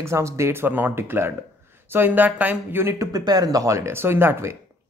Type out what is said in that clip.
Exams dates were not declared. So in that time, you need to prepare in the holiday. So in that way.